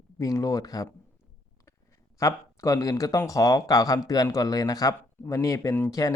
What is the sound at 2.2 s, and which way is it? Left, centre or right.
Speech, left.